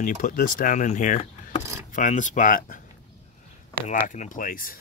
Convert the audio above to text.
And you put this down in here, find the spot, and lock it in place.